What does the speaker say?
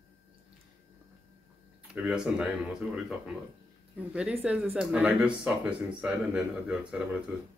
Maybe that's a 9. What are you talking about? Everybody says it's a 9. I like the softness inside and then at the outside of it.